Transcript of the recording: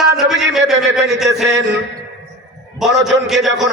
নবীজি মেপে মেপে নিতেছেন। বড়জনকে যখন